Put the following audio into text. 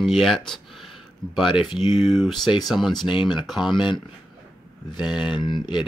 Yet, but if you say someone's name in a comment, then it